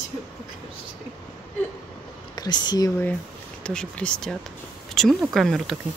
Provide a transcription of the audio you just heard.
Красивые. Тоже блестят. Почему на камеру так не